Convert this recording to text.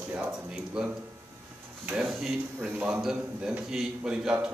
Scouts in England. Then he, or in London, and then he, when he got to